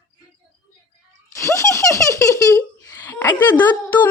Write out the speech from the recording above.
একটা দুত্তু।